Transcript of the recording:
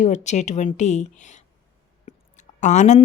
వచ్చేటువంటి ఆనందం.